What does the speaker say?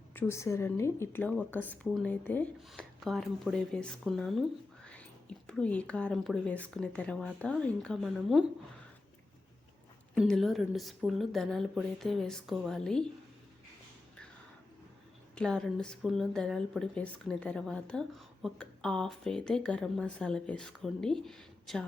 చూసారండి, ఇట్లా ఒక స్పూన్ అయితే కారం పొడి వేసుకున్నాను. ఇప్పుడు ఈ కారం పొడి వేసుకున్న తర్వాత ఇంకా మనము ఇందులో 2 స్పూన్లు ధనియాల పొడి అయితే వేసుకోవాలి. ఇట్లా 2 స్పూన్లు ధనియాల పొడి వేసుకున్న తర్వాత ఒక హాఫ్ అయితే గరం మసాలా వేసుకోండి.